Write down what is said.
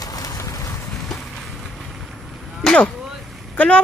Loh, keluar.